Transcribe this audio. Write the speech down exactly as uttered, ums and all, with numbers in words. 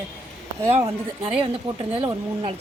அதுதான் வந்தது. நிறைய வந்து போட்டிருந்ததில் ஒரு மூணு நாலு.